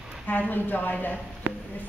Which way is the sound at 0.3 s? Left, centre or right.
Left.